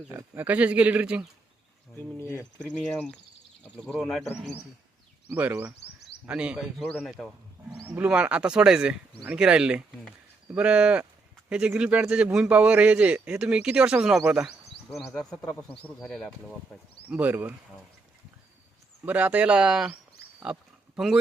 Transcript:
कशाची केली drenching? Premium, आपलं ग्रो नायट्रोकिंगची. बरं बरं आणि काही सोडलं नाही तेव्हा. ब्लू मान आता सोडायचे आणखी राहिले. बरं, हे जे ग्रीन प्लॅनेटचे जे भूमी पॉवर हे तुम्ही किती वर्षापासून वापरता? 2017 पासून सुरू झालेलं आहे आपलं वापरायचं. बरं बरं हो. बरं, आता याला फंगो.